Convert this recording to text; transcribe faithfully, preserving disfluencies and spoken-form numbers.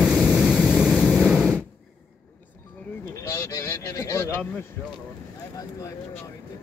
O yanlış ya.